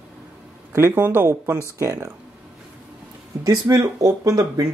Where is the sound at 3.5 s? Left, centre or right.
Right.